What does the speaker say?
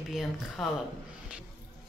Color.